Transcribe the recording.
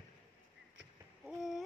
โอ้